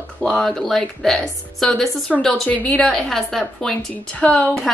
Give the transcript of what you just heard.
Clog like this. So this is from Dolce Vita. It has that pointy toe. It